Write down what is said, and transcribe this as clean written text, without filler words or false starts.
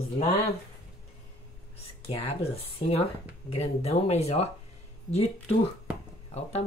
Lá, os quiabos assim, ó, grandão, mas ó, de tu. Olha o tamanho.